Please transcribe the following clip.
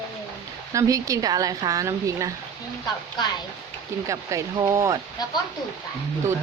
น้ำพริกกินกับอะไรคะ น้ำพริกนะ กินกับไก่ กินกับไก่ทอด แล้วก็ตูดไก่ ตูด